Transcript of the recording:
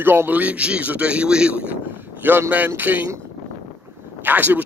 You're going to believe Jesus that he will heal you. Young man came, actually was